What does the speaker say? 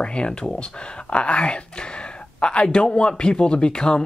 Hand tools. I don't want people to become